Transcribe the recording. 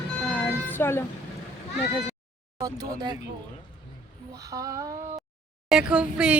আর চলো দেখা যাক। কত দেখো, দেখো।